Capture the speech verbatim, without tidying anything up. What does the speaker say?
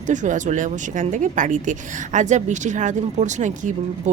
সোজা চলে যাবো সেখান থেকে বাড়িতে। আর যা বৃষ্টি সারাদিন পড়ছে না, কি।